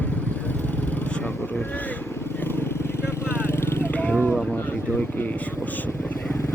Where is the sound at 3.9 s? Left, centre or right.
Left.